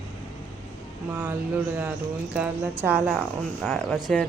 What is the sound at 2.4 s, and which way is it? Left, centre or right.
Mantra, centre.